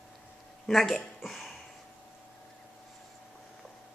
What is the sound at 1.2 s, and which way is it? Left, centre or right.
Cough, centre.